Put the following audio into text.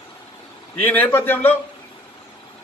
ఈ నేపథ్యంలో